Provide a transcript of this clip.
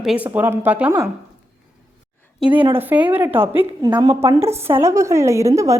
பேச போகிறோம் அப்படின்னு பார்க்கலாமா? இது என்னோடய ஃபேவரட் டாபிக். நம்ம பண்ணுற செலவுகளில் இருந்து.